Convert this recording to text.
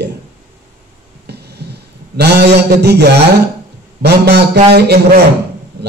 Nah, yang ketiga, memakai ihram.